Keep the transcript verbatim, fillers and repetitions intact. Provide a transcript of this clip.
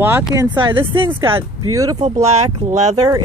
Walk inside. This thing's got beautiful black leather.